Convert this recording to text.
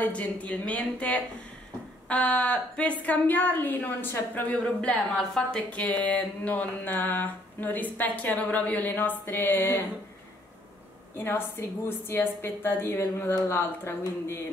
Gentilmente. Per scambiarli non c'è proprio problema, il fatto è che non rispecchiano proprio i nostri gusti e aspettative l'una dall'altra, quindi.